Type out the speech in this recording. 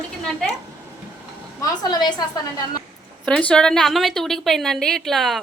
ఉడికిందంటే మాంసంలో వేసేస్తానండి అన్నం. ఫ్రెండ్స్ చూడండి, అన్నం అయితే ఉడికిపోయిందండి. ఇట్లా.